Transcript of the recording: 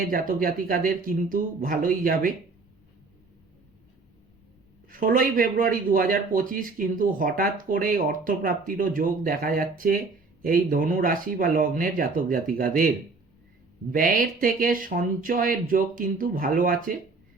জাতক জাতিকাদের কিন্তু ভালোই যাবে। 16ই ফেব্রুয়ারি 2025 কিন্তু হঠাৎ করে অর্থপ্রাপ্তিরও যোগ দেখা যাচ্ছে এই ধনু রাশি বা লগ্নের জাতক জাতিকাদের। ব্যয়ের থেকে সঞ্চয়ের যোগ কিন্তু ভালো আছে।